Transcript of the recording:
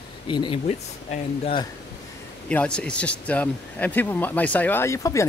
In width, and you know, it's just, and people may say, oh, you're probably only